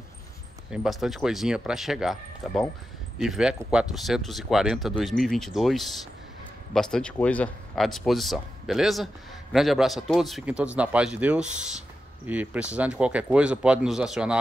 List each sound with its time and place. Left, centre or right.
0.7 s speech: centre